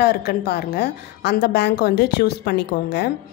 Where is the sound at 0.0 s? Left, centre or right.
Left.